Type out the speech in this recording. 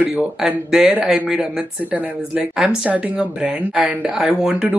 Studio, and there I made Amit sit and I was like, I'm starting a brand and I want to do